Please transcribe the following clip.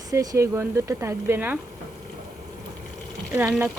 সেই গন্ধটা থাকবে না। রান্না।